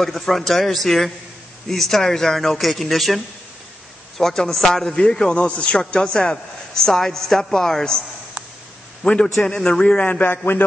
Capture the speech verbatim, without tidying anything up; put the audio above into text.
Look at the front tires here. These tires are in okay condition. Let's walk down the side of the vehicle and notice this truck does have side step bars, window tint in the rear and back window.